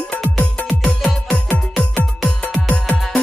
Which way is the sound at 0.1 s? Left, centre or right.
Left.